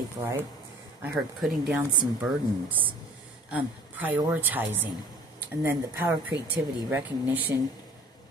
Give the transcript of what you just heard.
Right? I heard putting down some burdens, prioritizing, and then the power of creativity, recognition.